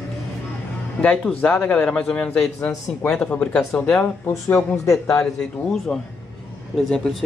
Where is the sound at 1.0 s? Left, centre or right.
Centre.